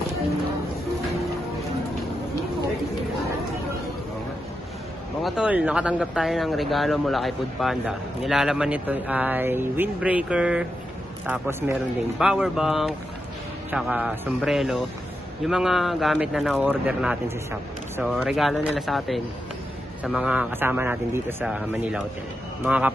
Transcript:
Mga tol, nakatanggap tayo ng regalo mula kay Foodpanda. Nilalaman nito ay windbreaker, tapos meron ding power bank, tsaka sombrero. Yung mga gamit na na-order natin sa shop. So, regalo nila sa atin, sa mga kasama natin dito sa Manila Hotel. Mga